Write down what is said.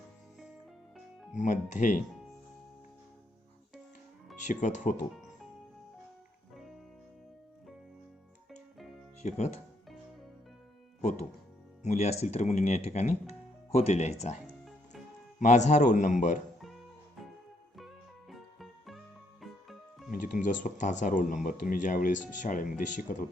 मध्ये शिकत होतो. शिकत होतो. मुली असतील तर मुलींनी या ठिकाणी होते लिहायचं आहे. माझा रोल नंबर म्हणजे तुमचा स्वतःचा रोल नंबर, तुम्ही ज्यावेळेस शाळेमध्ये शिकत होता.